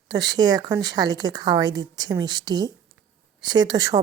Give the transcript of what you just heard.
তো সে এখন শালিকে খাওয়াই দিচ্ছে মিষ্টি। সে তো সব।